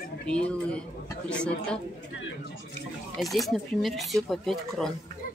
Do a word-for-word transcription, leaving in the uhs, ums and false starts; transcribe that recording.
Белые. Красота. А здесь, например, все по пять крон.